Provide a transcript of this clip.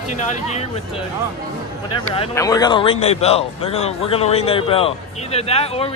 Getting out of here with the whatever. I don't. And we're gonna ring their bell. We're gonna ring their bell. Either that or.